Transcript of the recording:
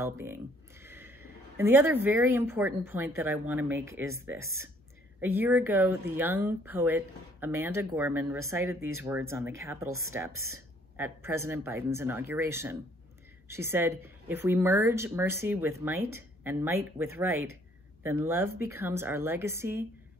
Well-being. And the other very important point that I want to make is this. A year ago, the young poet Amanda Gorman recited these words on the Capitol steps at President Biden's inauguration. She said, "If we merge mercy with might and might with right, then love becomes our legacy.